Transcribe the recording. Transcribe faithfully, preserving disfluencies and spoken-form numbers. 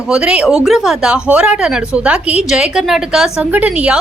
ಹೋದರೆ ಉಗ್ರವಾದ ಹೋರಾಟ ನಡೆಸುವುದಾಗಿ ಜಯ ಕರ್ನಾಟಕ ಸಂಘಟನೆಯ.